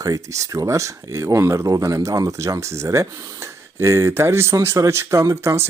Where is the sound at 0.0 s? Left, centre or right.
Right.